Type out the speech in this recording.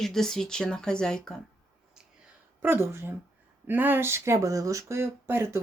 Досвідчена хазяйка. Продовжуємо. Нашкрябали ложкою.